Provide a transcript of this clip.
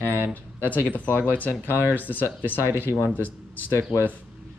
And that's how you get the fog lights in. Connor's decided he wanted to stick with